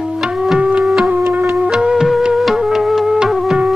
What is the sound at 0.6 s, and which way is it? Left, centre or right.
Music, right.